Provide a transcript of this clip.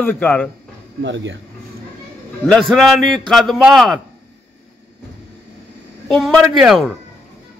کر۔ مر گیا۔ نصرانی قد مات، اوہ مر گیا ہن۔